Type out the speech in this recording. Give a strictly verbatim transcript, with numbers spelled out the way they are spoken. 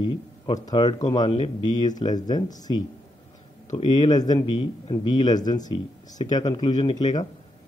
और थर्ड को मान ले B is less than C। तो A less than B and B less than C। इससे क्या कंक्लूजन निकलेगा?